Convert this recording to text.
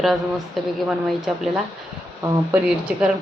तर आज मस्तपैकी बनवायचे आपल्याला पनीरचे, कारण.